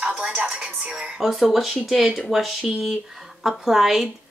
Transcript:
I'll blend out the concealer. Also, what she did was she applied